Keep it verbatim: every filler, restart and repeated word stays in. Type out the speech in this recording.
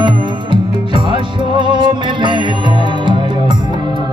शाशो मिले।